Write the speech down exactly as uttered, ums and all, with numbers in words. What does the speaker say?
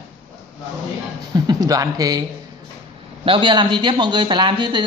Đoán thế. Đâu bây giờ làm gì tiếp, mọi người phải làm chứ.